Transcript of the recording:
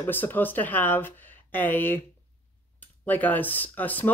It was supposed to have a smoke.